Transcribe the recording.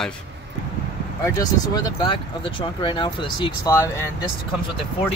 Alright Justin, so we're at the back of the trunk right now for the CX-5, and this comes with a 40